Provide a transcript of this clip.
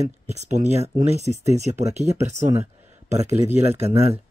Exponía una insistencia por aquella persona para que le diera el canal.